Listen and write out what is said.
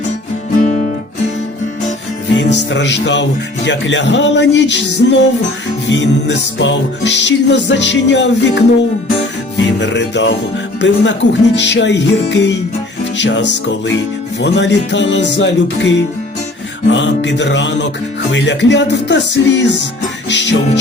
Він страждав, як лягала ніч знов, він не спав, щільно зачиняв вікно, він ридав, пив на кухні чай гіркий, в час, коли вона літала залюбки. А під ранок хвиля клятв та сліз, що в